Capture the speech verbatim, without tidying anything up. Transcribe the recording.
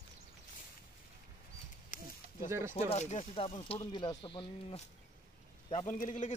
तुझ्या रस्त्यावर असली असती तर आपण सोडून दिलं असतं, पण ते आपण गेले की लगेच.